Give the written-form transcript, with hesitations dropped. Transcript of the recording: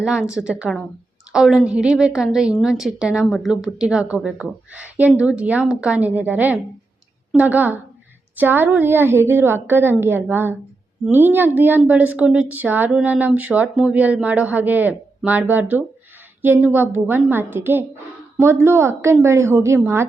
ಅನ್ಸುತ್ತೆ ಕಣೋ, ಅವಳನ್ನು ಹಿಡಿಬೇಕಂದ್ರೆ ಇನ್ನೊಂದು ಚಿಟ್ಟೆನ ಮೊದಲು ಬುಟ್ಟಿಗೆ ಹಾಕೋಬೇಕು ಎಂದು ದಿಯಾ ಮುಖ ನೆನೆದರೆ, ಮಗ ಚಾರು ದಿಯಾ ಹೇಗಿದ್ರು ಅಕ್ಕ ತಂಗಿ ಅಲ್ವಾ, ನೀನು ಯಾಕೆ ದಿಯಾನ್ ಬಳಸ್ಕೊಂಡು ಚಾರುನ ನಮ್ಮ ಶಾರ್ಟ್ ಮೂವಿಯಲ್ಲಿ ಮಾಡೋ ಹಾಗೆ ಮಾಡಬಾರ್ದು ಎನ್ನುವ ಭುವನ್ ಮಾತಿಗೆ ಮೊದಲು ಅಕ್ಕನ ಬಳಿ ಹೋಗಿ ಮಾತು.